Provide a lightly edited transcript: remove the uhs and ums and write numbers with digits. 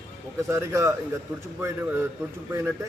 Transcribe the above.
ఒక్కసారిగా ఇంకా తుడుచుకుపోయినట్టే.